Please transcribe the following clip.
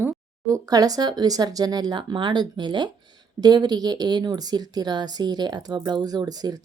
ಕಳಸ ವಿಸರ್ಜನೆ ಎಲ್ಲ ಮಾಡಿದ್ಮೇಲೆ ದೇವರಿಗೆ ಏನು ಉಡ್ಸಿರ್ತೀರ, ಸೀರೆ ಅಥವಾ ಬ್ಲೌಸ್ ಉಡ್ಸಿರ್ತೀರ.